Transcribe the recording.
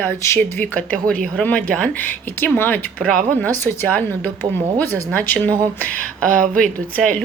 Ще дві категорії громадян, які мають право на соціальну допомогу зазначеного виду. Це